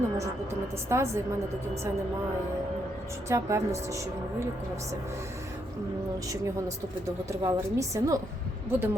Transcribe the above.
Можуть бути метастази. В мене до кінця немає, ну, відчуття певності, що він вилікувався, що в нього наступить довготривала ремісія. Ну, будемо.